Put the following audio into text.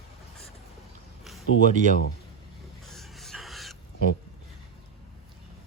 ตัวเดียว 6